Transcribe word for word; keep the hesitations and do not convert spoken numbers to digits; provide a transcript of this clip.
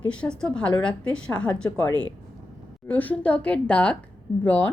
স্বাস্থ্য ভালো রাখতে সাহায্য করে। রসুন ত্বকের দাগ, ব্রণ।